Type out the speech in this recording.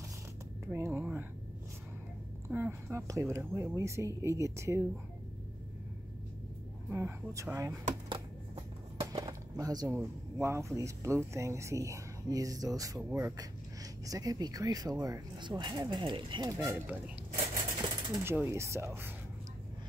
3 in 1. I'll play with it. Wait, what you see? You get 2. We'll try them. My husband was wild for these blue things. He uses those for work. He's like, it'd be great for work. So have at it. Have at it, buddy. Enjoy yourself.